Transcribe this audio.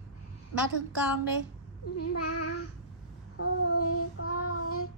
Ba thương con đi. Ba thương con.